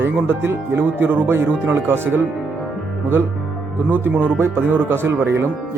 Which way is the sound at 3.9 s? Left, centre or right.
Right.